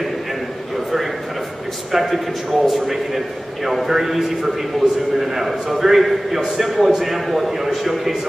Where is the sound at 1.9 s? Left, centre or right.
Centre.